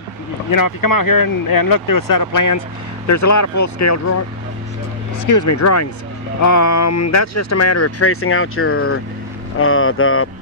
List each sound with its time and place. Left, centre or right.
0.5 s speech: left
5.2 s speech: left